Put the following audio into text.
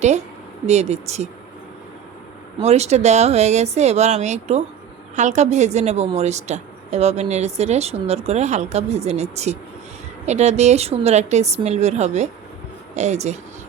দিয়ে দিচ্ছি। মরিচটা দেওয়া হয়ে গেছে। এবার আমি একটু হালকা ভেজে নেব মরিচটা। এভাবে নেড়ে চেড়ে সুন্দর করে হালকা ভেজে নিচ্ছি। এটা দিয়ে সুন্দর একটা স্মেল বের হবে। এই যে।